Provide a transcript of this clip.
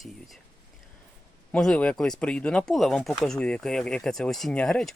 Сіють. Можливо, я колись приїду на поле, вам покажу, яке це осіння гречка.